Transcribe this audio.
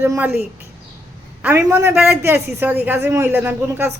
মালিক। আমি মনে বেড়াইতে আছি, সরি, কাজে মহিলা না, আমি কোনো কাজ।